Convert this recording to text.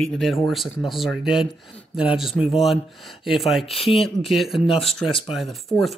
Beating a dead horse, like the muscle's already dead, then I just move on. If I can't get enough stress by the fourth